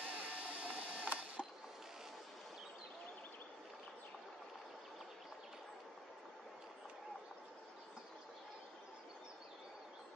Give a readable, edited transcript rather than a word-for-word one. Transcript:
(no speech)